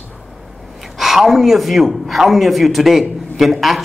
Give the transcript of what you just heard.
How many of you today can actually